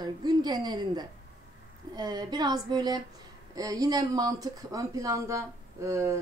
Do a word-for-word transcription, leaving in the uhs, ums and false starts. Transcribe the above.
Gün genelinde biraz böyle yine mantık ön planda.